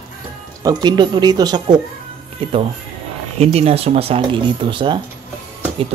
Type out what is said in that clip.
Pag pindot mo dito sa cook, ito, hindi na sumasagi dito sa ito.